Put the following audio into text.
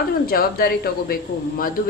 ಒಂದು ಜವಾಬ್ದಾರಿ ತಗೋಬೇಕು, ಮದುವೆ.